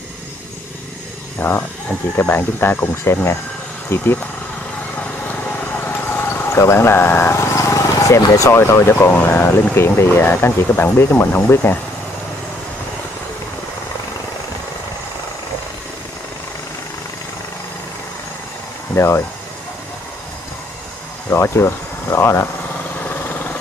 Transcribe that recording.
Đó, anh chị các bạn chúng ta cùng xem nha, chi tiết. Cơ bản là xem để soi thôi, chứ còn linh kiện thì các anh chị các bạn biết, cái mình không biết nha. Rồi, rõ chưa? Rõ rồi đó.